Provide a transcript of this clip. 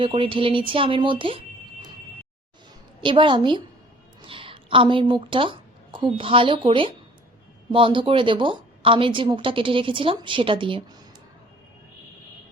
করে ঢেলে নিচ্ছি আমের মধ্যে। এবার আমি আমের মুখটা খুব ভালো করে বন্ধ করে দেব, আমের যে মুখটা কেটে রেখেছিলাম সেটা দিয়ে।